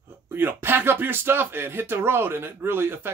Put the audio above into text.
You know, pack up your stuff and hit the road, and it really affects.